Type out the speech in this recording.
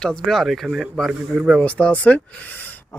আসবে। আর এখানে বারবিকিউর ব্যবস্থা আছে।